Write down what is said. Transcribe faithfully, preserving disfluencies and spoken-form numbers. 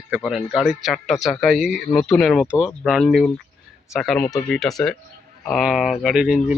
দেখতে পারেন। গাড়ির চারটা চাকাই নতুনের মতো, ব্র্যান্ড নিউ চাকার মতো বিট আছে। গাড়ির ইঞ্জিন।